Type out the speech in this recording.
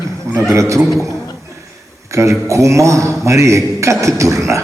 Вона бере трубку і каже: "Кума Марія, яка ти дурна".